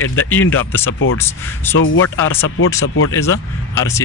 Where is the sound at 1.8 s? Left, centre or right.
Left.